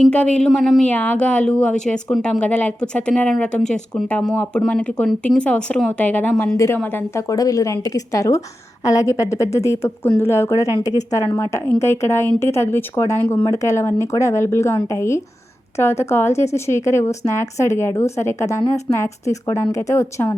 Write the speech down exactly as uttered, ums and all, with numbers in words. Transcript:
ఇంకా వీళ్ళు మనం యాగాలు అవి చేసుకుంటాం కదా, లేకపోతే సత్యనారాయణ వ్రతం చేసుకుంటాము, అప్పుడు మనకి కొన్ని థింగ్స్ అవసరం అవుతాయి కదా, మందిరం అదంతా కూడా వీళ్ళు రెంట్కి ఇస్తారు. అలాగే పెద్ద పెద్ద దీపపు కుందులు అవి కూడా రెంట్కి ఇస్తారనమాట. ఇంకా ఇక్కడ ఇంటికి తగిలించుకోవడానికి గుమ్మడికాయలు అవన్నీ కూడా అవైలబుల్గా ఉంటాయి. తర్వాత కాల్ చేసి శ్రీకర్ ఏవో స్నాక్స్ అడిగాడు, సరే కదా అని ఆ స్నాక్స్ తీసుకోవడానికి అయితే వచ్చాము.